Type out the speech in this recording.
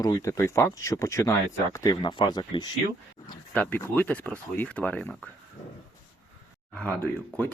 Той факт, що починається активна фаза кліщів, та піклуйтесь про своїх тваринок. Нагадую,